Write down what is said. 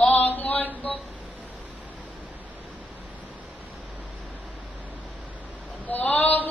الله أكبر. الله.